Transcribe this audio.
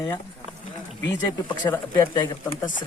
BJP ಪಕ್ಷದ ಅಭ್ಯರ್ಥಿಯಾಗಿರ್ತಂಥ ಶ್ರೀ.